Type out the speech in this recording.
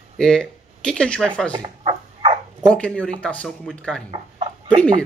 O que que a gente vai fazer? Qual que é a minha orientação com muito carinho? Primeiro,